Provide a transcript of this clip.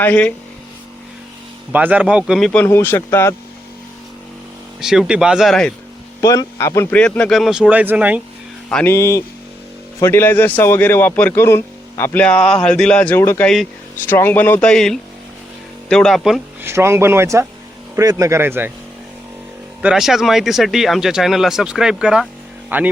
आहे. बाजारभाव कमी पण होऊ शकतात, शेवटी बाजार आहेत, पण आपण प्रयत्न करणं सोडायचं नाही आणि फर्टिलायझर्सचा वगैरे वापर करून आपल्या हळदीला जेवढं काही स्ट्रॉंग बनवता येईल तेवढं आपण स्ट्रॉंग बनवायचा प्रयत्न करायचा आहे. तर अशाच माहितीसाठी आमच्या चॅनलला सबस्क्राईब करा. आणि.